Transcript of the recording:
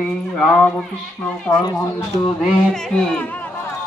রামকৃষ্ণ পরমহংস দেব কি।